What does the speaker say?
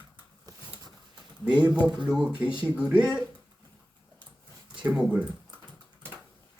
네이버 블로그 게시글의 제목을.